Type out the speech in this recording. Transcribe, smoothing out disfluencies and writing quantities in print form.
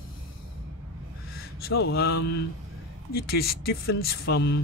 So it is different from